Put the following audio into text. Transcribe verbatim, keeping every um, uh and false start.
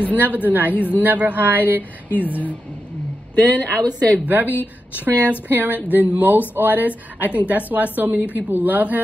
He's never denied. He's never hide it. He's been, I would say, very transparent than most artists. I think that's why so many people love him.